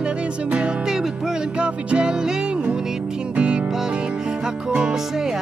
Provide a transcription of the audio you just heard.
Na rin sa milk tea with pearl and coffee jelly, ngunit hindi pa rin ako masaya.